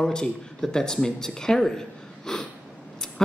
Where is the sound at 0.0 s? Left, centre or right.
Centre.